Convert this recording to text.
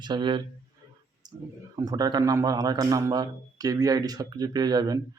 হিসাবের voter card number, Aadhaar card number, KB ID সব কিছু পেয়ে যাবেন।